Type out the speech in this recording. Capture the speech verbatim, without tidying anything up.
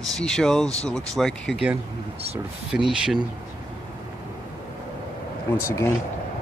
Seashells, it looks like, again, sort of Phoenician once again.